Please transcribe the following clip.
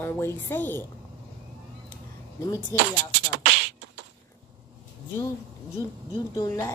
On what he said. Let me tell y'all something. You do not.